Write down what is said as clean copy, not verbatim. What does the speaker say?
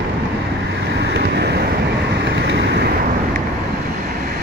(no speech)